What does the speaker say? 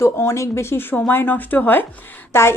তো অনেক বেশি সময় নষ্ট হয়। তাই।